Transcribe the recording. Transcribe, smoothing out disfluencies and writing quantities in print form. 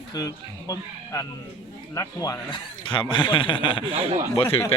คือบ่อันลักหัวนะ ครับ บ่ถือแต่